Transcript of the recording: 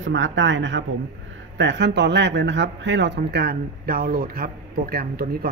Smart ได้นะครับผม แต่ขั้นตอนแรกเลยนะครับ ให้เราทำการดาวน์โหลดครับโปรแกรมตัวนี้ก่อน.